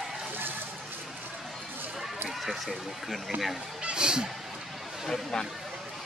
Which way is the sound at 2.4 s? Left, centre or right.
Centre.